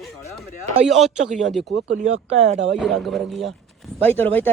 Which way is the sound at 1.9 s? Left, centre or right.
Right.